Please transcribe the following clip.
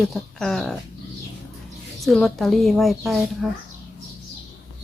ซื้อลอตเตอรี่ไว้ไปนะคะ